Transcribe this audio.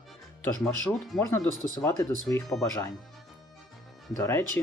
Тож маршрут можна достосувати до своїх побажань. До речі,